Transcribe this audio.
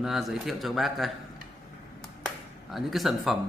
Giới thiệu cho các bác những cái sản phẩm.